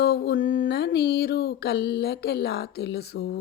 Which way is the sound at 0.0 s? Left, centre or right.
Left.